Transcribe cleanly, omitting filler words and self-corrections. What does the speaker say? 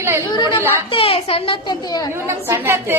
ಇವ್ರು ನಮ್ಮ ಅತ್ತೆ, ಸಣ್ಣತ್ತೆ ಅಂತ ಹೇಳ. ಇವ್ರು ನಮ್ ಚಿಕ್ಕತ್ತೆ.